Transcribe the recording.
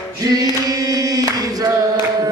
Jesus.